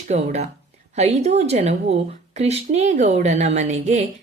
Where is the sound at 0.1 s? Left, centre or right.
Right.